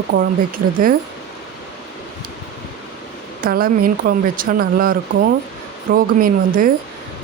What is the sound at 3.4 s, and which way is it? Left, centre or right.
Speech, right.